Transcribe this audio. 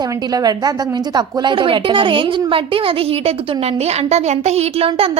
70లో పెడితే అంతకు మించి తక్కువలో అయితే పెట్టిన రేంజ్ ని బట్టి అది హీట్ ఎక్కుతుందండి. అంటే అది ఎంత హీట్ లో ఉంటే అంత.